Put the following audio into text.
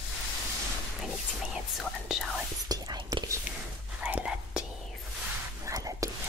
Wenn ich sie mir jetzt so anschaue, ist die eigentlich relativ, relativ.